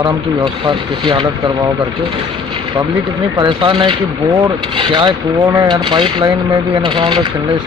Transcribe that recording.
की व्यवस्था किसी हालत करवाओ करके। पब्लिक इतनी परेशान है कि बोर क्या है, कुओं में या पाइपलाइन में भी है ना।